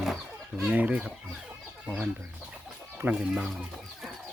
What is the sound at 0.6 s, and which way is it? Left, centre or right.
Speech, right.